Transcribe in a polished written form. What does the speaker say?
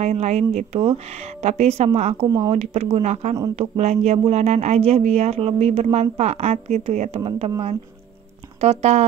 Lain-lain gitu. Tapi sama aku mau dipergunakan untuk belanja bulanan aja biar lebih bermanfaat gitu ya teman-teman. Total.